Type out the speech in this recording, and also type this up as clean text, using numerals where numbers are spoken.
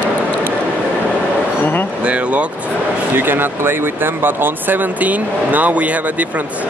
They're locked. You cannot play with them. But on 17, now we have a different.